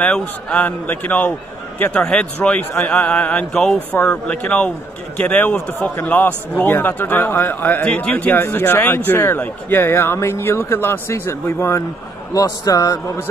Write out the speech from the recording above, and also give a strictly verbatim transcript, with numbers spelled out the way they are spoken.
Out and, like, you know, get their heads right and, and, and go for, like, you know, get out of the fucking lost run yeah, that they're doing. I, I, I, do, do you think there's a yeah, yeah, change there? Like, yeah, yeah. I mean, you look at last season, we won, lost, uh, what was